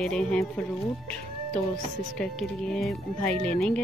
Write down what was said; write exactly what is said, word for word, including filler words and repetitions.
ले रहे हैं फ्रूट, तो सिस्टर के लिए भाई लेने गए।